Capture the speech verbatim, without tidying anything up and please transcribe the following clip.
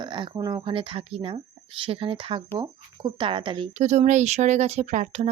এখনও ওখানে থাকি না, সেখানে থাকবো খুব তাড়াতাড়ি। তো তোমরা ঈশ্বরের কাছে প্রার্থনা।